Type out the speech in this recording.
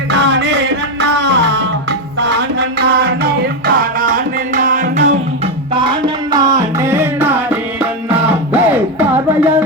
நானே நன்னா தானன்னானம் தானானே நானும் தானன்னானே நானே நன்னா. பார்வையால்.